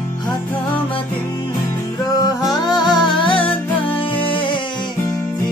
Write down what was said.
हातमा तिम्रो हात भए।